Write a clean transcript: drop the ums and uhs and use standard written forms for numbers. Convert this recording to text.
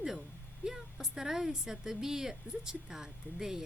Я постараюся тобі зачитати деякі.